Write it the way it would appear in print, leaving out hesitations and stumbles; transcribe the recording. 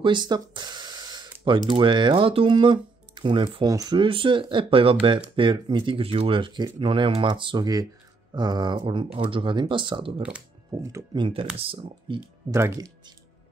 Questa, poi due Atum, una Enfonceuse e poi vabbè per Mythic Ruler, che non è un mazzo che ho giocato in passato, però appunto mi interessano i draghetti.